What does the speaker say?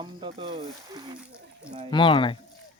নামটা তো ঠিক নাই। মনে নাই।